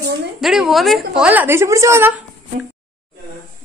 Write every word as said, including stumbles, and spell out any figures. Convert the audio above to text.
ഇതെടി പോന്ന് പോല, ദേഷ്യം പിടിച്ചു പോന്നാ.